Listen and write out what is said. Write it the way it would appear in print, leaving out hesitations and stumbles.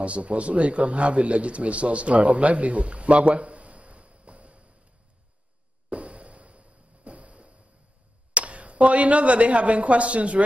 Support so that you can have a legitimate source of livelihood. Makwe? Well, you know that there have been questions raised.